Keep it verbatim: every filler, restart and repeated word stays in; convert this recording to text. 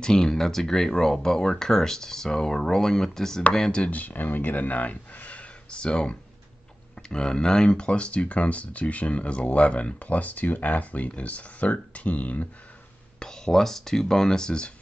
That's a great roll, but we're cursed, so we're rolling with disadvantage, and we get a nine. So uh, nine plus two constitution is eleven, plus two athlete is thirteen, plus two bonus is